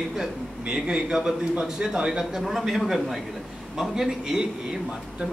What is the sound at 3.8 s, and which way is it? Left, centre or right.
Speech, centre.